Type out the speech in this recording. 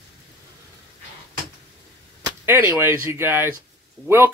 Anyways, you guys, welcome.